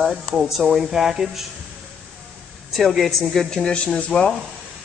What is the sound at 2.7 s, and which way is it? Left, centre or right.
Speech, centre.